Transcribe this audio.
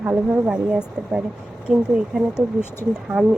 ভালোভাবে বাড়ি আসতে পারে। কিন্তু এখানে তো বৃষ্টি।